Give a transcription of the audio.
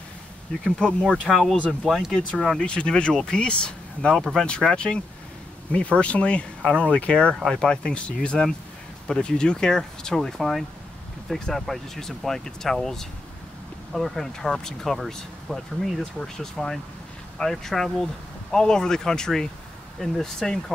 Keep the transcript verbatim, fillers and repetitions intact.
You can put more towels and blankets around each individual piece, and that'll prevent scratching. Me personally, I don't really care. I buy things to use them, but if you do care, it's totally fine. You can fix that by just using blankets, towels, other kind of tarps and covers. But for me, this works just fine. I've traveled all over the country in this same car.